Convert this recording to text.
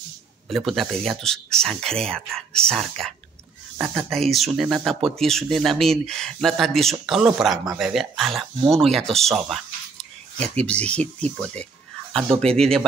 Βλέπουν τα παιδιά τους σαν κρέατα, σάρκα. Να τα ταΐσουνε, να τα ποτίσουνε, να τα ντύσουν. Καλό πράγμα βέβαια, αλλά μόνο για το σώμα. Για την ψυχή τίποτε. Αν το παιδί δεν